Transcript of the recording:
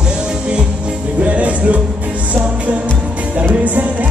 Tell me the greatest look, something that isn't.